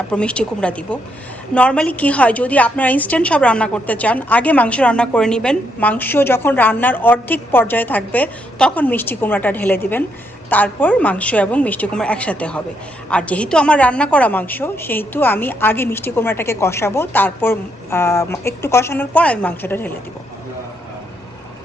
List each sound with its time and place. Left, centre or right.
0.1 s a woman's voice: centre